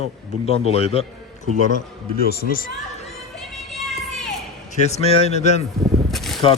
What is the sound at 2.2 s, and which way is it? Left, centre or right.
Speech, left.